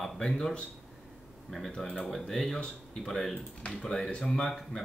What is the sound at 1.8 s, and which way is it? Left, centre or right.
Speech, centre.